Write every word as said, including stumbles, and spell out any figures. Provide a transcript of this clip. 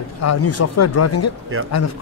Uh, new software driving it, Yeah. and of